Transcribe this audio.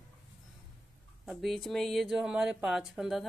अब बीच में ये जो हमारे 5 फंदा था।